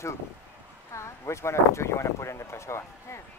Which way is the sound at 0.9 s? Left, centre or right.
Left.